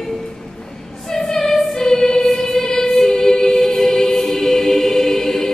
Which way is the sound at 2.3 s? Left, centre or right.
Centre.